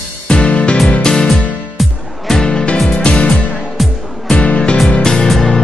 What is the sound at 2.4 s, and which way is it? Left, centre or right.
Music, left.